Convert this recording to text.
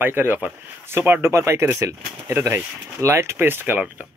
পাইকারি offer, super duper পাইকারি sell. এটা দেখাই, light paste colour এটা।